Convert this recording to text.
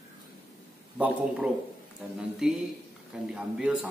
Bangkong Pro, dan nanti akan diambil.